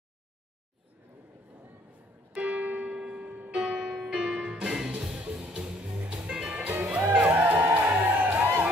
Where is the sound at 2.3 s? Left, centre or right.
Right.